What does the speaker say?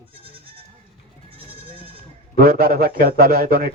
जोरदार असा खेळ चालू आहे दोन्ही.